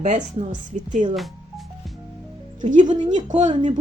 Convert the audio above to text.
Небесного світила. Тоді вони ніколи не